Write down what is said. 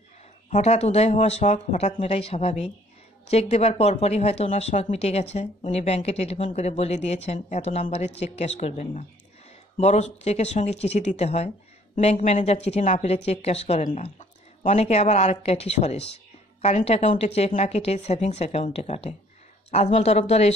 হঠাৎ উদয় হওয়া শখ হঠাৎ মেটাই স্বাভাবিক। চেক দেবার পরপরই হয়তো ওনার শখ মিটে গেছে। উনি ব্যাংকে টেলিফোন করে বলে দিয়েছেন এত নাম্বারের চেক ক্যাশ করবেন না। বড় চেকের সঙ্গে চিঠি দিতে হয়। ব্যাংক ম্যানেজার চিঠি না পেলে চেক ক্যাশ করেন না। অনেকে আবার আরেক কাঠি সরেশ, কারেন্ট অ্যাকাউন্টে চেক না কেটে সেভিংস অ্যাকাউন্টে কাটে। আজমল তরফদার এই।